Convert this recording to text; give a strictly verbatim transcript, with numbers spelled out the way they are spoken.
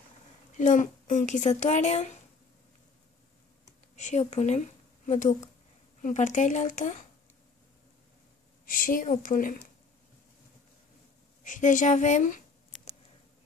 Luăm închizătoarea și o punem. Mă duc în partea ailaltă și o punem. Și deja avem.